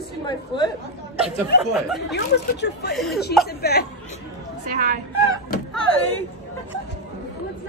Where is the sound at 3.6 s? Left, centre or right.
Left.